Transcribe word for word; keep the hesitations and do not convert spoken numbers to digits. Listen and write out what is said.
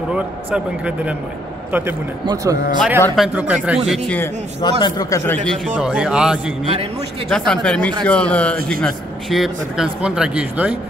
Să aibă încredere în noi. Toate bune! Mulțumesc! Doar pentru că Drăghici, doar pentru că Drăghici doi a jignit, de asta îmi permit și eu îl jignesc. Și pentru că îmi spun Drăghici doi,